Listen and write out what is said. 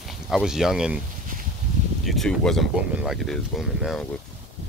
I was young and YouTube wasn't booming like it is booming now with